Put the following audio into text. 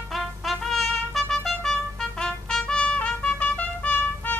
(no speech)